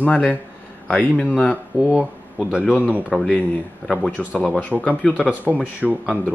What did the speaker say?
Знали, а именно о удаленном управлении рабочего стола вашего компьютера с помощью Android.